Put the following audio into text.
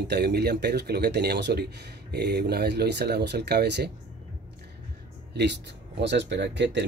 31 miliamperios, que es lo que teníamos una vez lo instalamos el KBC. Listo, vamos a esperar que termine.